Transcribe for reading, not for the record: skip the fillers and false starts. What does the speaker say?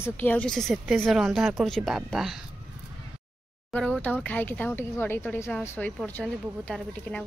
ଶୁଖି ଯାଉଛି, ସେ ସେତେ ଜୋର ଅନ୍ଧାର କରୁଛି ବାବା। ତାଙ୍କୁ ଖାଇକି ତାଙ୍କୁ ଟିକେ ଗଡ଼େଇ ତଡ଼େଇ ଶୋଇ ପଡ଼ୁଛନ୍ତି। ବୁବୁ ତାର ବି ଟିକେ।